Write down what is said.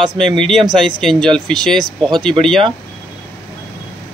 में medium size के angel fishes, बहुत ही बढ़िया।